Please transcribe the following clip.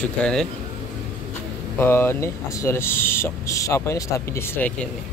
Juga ini. Ini aksesoris shock, apa ini stabilizer kayak gini.